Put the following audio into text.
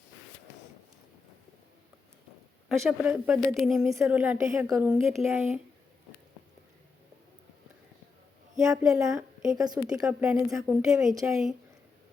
अशा पद्धतीने मी सर्व लाट्या ह्या करून घेतल्या आहे. हे आपल्याला एका सुती कपड्याने झाकून ठेवायचे आहे.